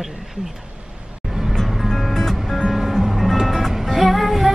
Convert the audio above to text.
합니다.